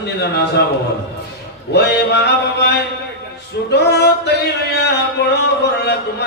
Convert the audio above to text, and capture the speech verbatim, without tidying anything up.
না বল? ওই মা বাবাই ছোট তাই লইয়া বড় করলা তোমার।